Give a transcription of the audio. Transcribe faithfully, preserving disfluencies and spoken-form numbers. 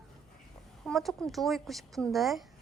엄마 조금 누워있고 싶은데.